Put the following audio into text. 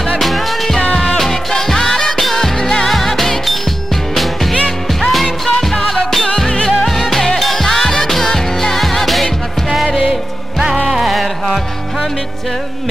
Of good love. Takes a lot of good loving. It takes a lot of good loving. A lot of good loving. A satisfied heart, hum it to me.